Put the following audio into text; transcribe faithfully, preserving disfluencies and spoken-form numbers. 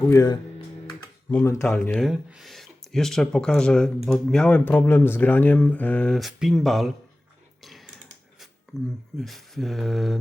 Momentalnie. Jeszcze pokażę, bo miałem problem z graniem e, w pinball. W, w,